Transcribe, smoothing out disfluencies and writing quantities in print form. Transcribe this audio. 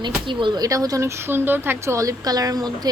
মানে কি বলবো, এটা হচ্ছে অনেক সুন্দর থাকছে অলিভ কালারের মধ্যে।